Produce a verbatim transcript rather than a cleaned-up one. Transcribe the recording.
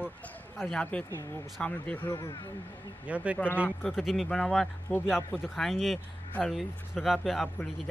और यहाँ पे वो सामने देख लो, यहाँ पे कदीम कदीमी बना हुआ है, वो भी आपको दिखाएंगे और दरगाह पे आपको लेके।